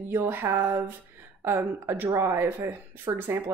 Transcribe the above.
You'll have a drive, for example,